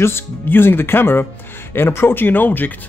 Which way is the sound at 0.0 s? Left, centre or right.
Left.